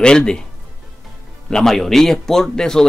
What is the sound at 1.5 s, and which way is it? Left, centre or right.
Speech, centre.